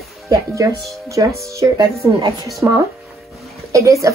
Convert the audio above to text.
Yeah, dress shirt. That is an extra small. It is a